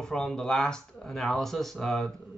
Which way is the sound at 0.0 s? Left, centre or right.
Centre.